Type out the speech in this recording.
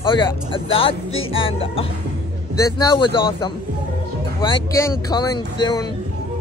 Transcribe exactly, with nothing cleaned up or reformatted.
Okay, that's the end. This night was awesome. Ranking coming soon.